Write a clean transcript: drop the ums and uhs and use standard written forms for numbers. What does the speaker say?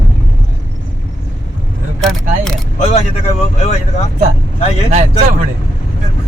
दुकान काय आहे? हय वास येतं काय बघ, हय वास येतं का? चल. नाही येत? नाही, चल पुढे. चल पुढे.